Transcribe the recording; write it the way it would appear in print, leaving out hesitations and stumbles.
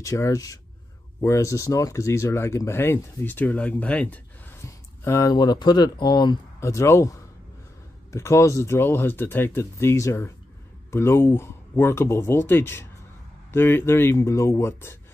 Charged, whereas it's not, because these are lagging behind. These two are lagging behind. And when I put it on a drill, because the drill has detected these are below workable voltage, they're even below what